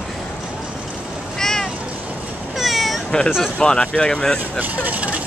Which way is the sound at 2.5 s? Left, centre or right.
Centre.